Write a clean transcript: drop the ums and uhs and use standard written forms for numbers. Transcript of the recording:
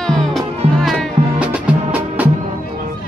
Bye.